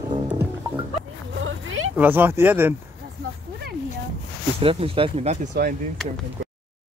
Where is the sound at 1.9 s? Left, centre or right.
Centre.